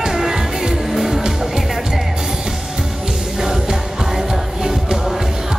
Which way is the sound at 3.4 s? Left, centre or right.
Centre.